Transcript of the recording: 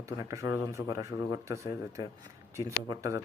নতুন একটা ষড়যন্ত্র করা শুরু করতেছে, যাতে চীন সফরটা যাতে।